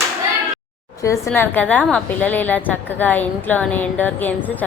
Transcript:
చూస్తున్నారు కదా, మా పిల్లలు ఇలా చక్కగా ఇంట్లోనే ఇండోర్ గేమ్స్.